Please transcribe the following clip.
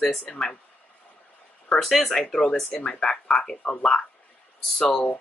This in my purses. I throw this in my back pocket a lot. So